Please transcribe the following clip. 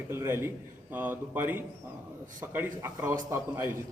Rally दुपारी सकाळी 11 वाजता आपण आयोजित.